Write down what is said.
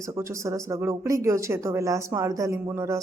શકો છો, સરસ રગડો ઉકળી ગયો છે. તો હવે લાસ્ટમાં અડધા લીંબુનો રસ.